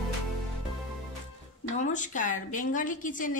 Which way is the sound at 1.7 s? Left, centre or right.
Left.